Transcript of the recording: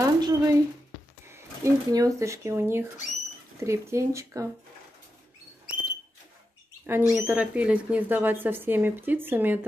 Оранжевый. И в гнездышке у них три птенчика. Они не торопились гнездовать со всеми птицами. Это